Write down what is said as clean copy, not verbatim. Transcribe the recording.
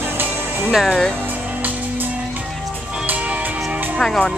No. Hang on.